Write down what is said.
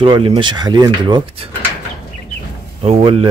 المشروع اللي ماشي حاليا دلوقتي هو.